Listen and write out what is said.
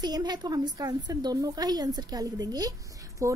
Same है, तो हम इसका आंसर, दोनों का ही आंसर क्या लिख देंगे, 4।